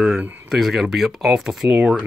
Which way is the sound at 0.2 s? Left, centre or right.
Right.